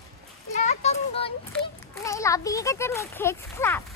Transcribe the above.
แล้วตรงนู้นที่ในล็อบบี้ก็จะมี Kids Club.